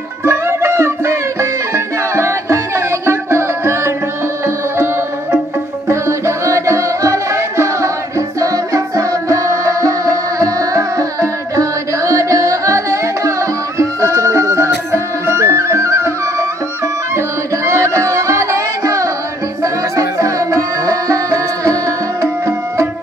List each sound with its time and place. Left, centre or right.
0.2 s music: right
5.9 s music: right
17.6 s music: right